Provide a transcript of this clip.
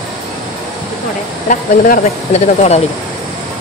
എടാ ഇങ്ങോട്ട് കടന്നേ, എന്നിട്ട് നമുക്ക് കൊട പിടിക്കാം.